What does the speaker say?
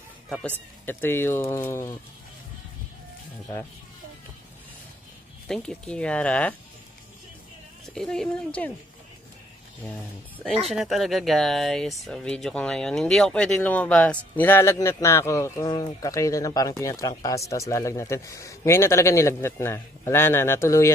Tapos, ito yung... Ano ba? Thank you, Kiara. Sige, ilagay mo lang dyan. Yan. Ayun siya na talaga, guys. So, video ko ngayon. Hindi ako pwedeng lumabas. Nilalagnat na ako. Kung kakailan lang parang tinatrangkas, tapos lalagnatin. Ngayon na talaga nilagnat na. Wala na. Natuluyan.